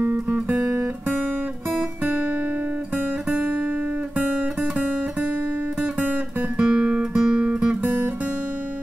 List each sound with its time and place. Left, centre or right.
0.0 s guitar: right
1.7 s music: right
3.3 s guitar: right
5.8 s guitar: right
7.8 s music: right